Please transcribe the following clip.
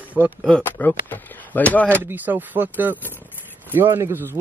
Fucked up, bro. Like, y'all had to be so fucked up. Y'all niggas was